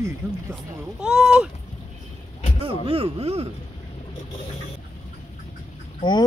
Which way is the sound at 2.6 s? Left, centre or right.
Right.